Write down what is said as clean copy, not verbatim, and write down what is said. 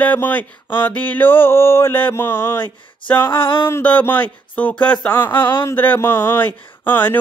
അതിലോലമായി ശാന്തമായി സുഖസാന്ദ്രമായി.